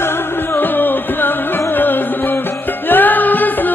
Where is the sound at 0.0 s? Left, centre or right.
Left.